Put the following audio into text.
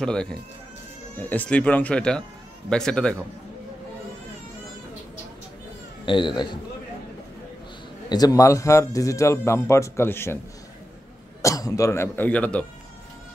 দেখেন, স্লিপের অংশ এটা, ব্যাক সাইডটা দেখো, এই যে দেখেন, এই যে মালহার digital bumper collection. ধরেন ওইটা দাও।